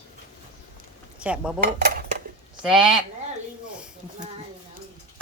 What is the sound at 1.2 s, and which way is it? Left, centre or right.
Dishes, centre.